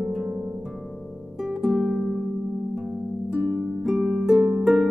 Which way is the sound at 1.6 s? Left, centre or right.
Centre.